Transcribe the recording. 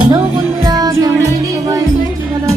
Hello বন্ধুরা, কেমন আছো সবাই? নিশ্চয়ই ভালো।